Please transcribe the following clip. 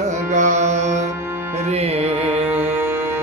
गा रे.